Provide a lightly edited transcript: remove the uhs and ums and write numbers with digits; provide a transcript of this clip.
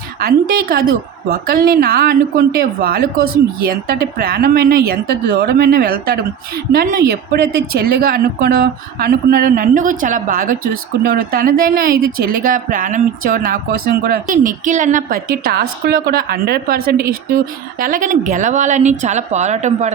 అంతేకాదు, ఒకరిని నా అనుకుంటే వాళ్ళ కోసం ఎంతటి ప్రాణమైనా ఎంత దూరమైనా వెళ్తాడు. నన్ను ఎప్పుడైతే చెల్లిగా అనుకున్నాడో నన్ను కూడా చాలా బాగా చూసుకున్నాడు. తనదైనా ఇది చెల్లిగా ప్రాణం ఇచ్చేవాడు నా కోసం కూడా. నిఖిల్ అన్న ప్రతి టాస్క్లో కూడా 100% ఇస్తూ ఎలాగైనా గెలవాలని చాలా పోరాటం.